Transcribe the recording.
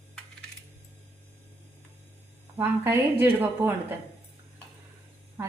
వంకాయ జీడిపప్పు వండుతాను.